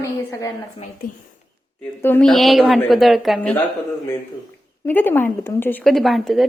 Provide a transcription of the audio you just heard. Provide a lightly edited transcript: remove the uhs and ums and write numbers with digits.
हे सगळ्यांनाच माहिती. तुम्ही एक भांडकुदळ का मी? दाखवतच नाही तू. मी कधी भांडलो तुमच्याशी? कधी भांडतो तरी?